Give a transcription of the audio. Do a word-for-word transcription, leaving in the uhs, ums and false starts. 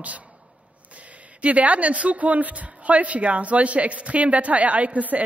Wir werden in Zukunft häufiger solche Extremwetterereignisse